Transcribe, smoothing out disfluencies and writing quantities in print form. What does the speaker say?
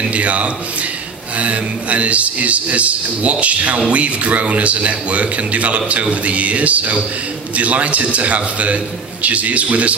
NDR, and has watched how we've grown as a network and developed over the years. So delighted to have Josias with us.